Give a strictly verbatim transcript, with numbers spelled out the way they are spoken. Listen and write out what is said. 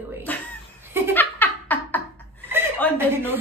Way. On that note.